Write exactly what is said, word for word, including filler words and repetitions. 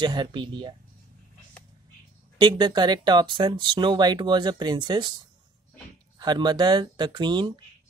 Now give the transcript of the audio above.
जहर P लिया। Tick the correct option. Snow White was a princess. Her mother the queen.